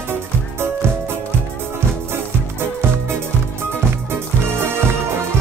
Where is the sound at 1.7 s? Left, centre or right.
Right.